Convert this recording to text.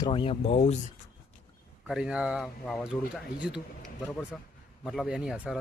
મિત્રો, અહીંયા બહુ જ કરીને વાવાઝોડું આવી ગયું હતું, બરોબર છે. મતલબ એની અસર.